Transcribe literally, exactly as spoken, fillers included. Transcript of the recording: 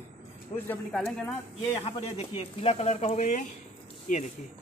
तो जब निकालेंगे ना, ये यहाँ पर ये देखिए पीला कलर का हो गया, ये ये देखिए।